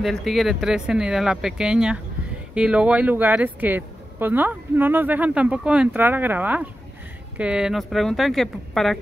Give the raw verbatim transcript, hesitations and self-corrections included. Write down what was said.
Del Tigre trece ni de la pequeña. Y luego hay lugares que pues no, no nos dejan tampoco entrar a grabar. Que nos preguntan que para